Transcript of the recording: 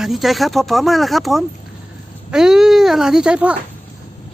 ดีใจครับพ่อมาแล้วครับผม เอออะไรดีใจพ่อ